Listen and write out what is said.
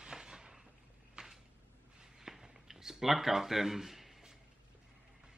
Z plakatem.